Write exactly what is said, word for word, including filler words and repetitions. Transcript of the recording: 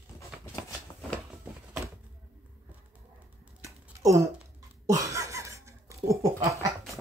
Oh. What?